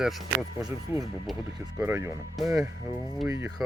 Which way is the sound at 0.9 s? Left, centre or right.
Right.